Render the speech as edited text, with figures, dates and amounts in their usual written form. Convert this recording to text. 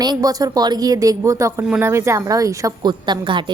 অনেক বছর পর গিয়ে দেখবো, তখন মনে হবে যে আমরাও এইসব করতাম ঘাটে।